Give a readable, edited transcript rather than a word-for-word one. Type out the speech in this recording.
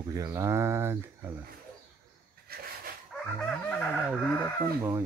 Gelado, olha lá. É, devagarzinho tá ficando bom.